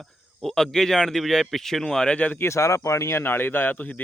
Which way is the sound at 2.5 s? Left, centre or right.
Left.